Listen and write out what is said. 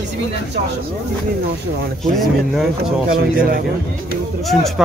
200 mingdan oshiq. 200 mingdan oshiq ekan. Uchinchi.